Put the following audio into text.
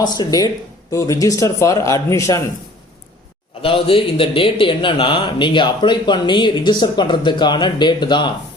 Last date to register for admission. அதாவது இந்த date என்னன்னா, நீங்க அப்ளை பண்ணி ரிஜிஸ்டர் பண்றதுக்கான டேட் தான்.